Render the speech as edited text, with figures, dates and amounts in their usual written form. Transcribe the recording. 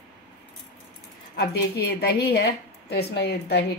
अब देखिए दही है तो इसमें ये दही।